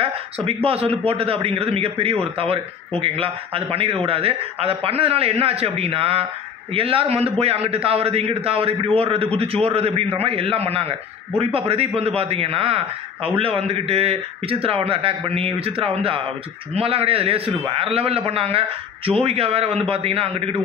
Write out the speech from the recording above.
So big pass வந்து போட்டது அப்படிங்கிறது மிகப்பெரிய ஒரு தவறு, ஓகேங்களா? அது பண்ணிருக்க கூடாது. அதை பண்ணதுனால என்ன ஆச்சு அப்படின்னா, எல்லாரும் வந்து போய் அங்கிட்டு தாவறது, இங்கிட்டு தாவறது, இப்படி ஓடுறது, குதிச்சு ஓடுறது அப்படின்ற மாதிரி எல்லாம் பண்ணாங்க. குறிப்பாக பிரதீப் வந்து பார்த்தீங்கன்னா உள்ளே வந்துக்கிட்டு விசித்ரா வந்து அட்டாக் பண்ணி, விசித்ரா வந்து சும்மாலாம் கிடையாது, லேசு வேறு லெவலில் பண்ணாங்க. ஜோவிகா வேறு வந்து பார்த்தீங்கன்னா அங்கிட்டு.